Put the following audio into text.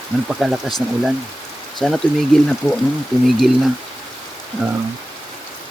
Napakalakas ng ulan. Sana tumigil na po, no? Tumigil na.